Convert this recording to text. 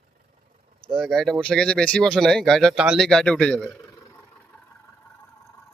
গাড়িটা বসে গেছে, বেশি বসে নাই, গাড়িটা টানলেই গাড়িটা উঠে যাবে।